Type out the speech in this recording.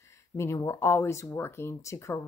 meaning we're always working to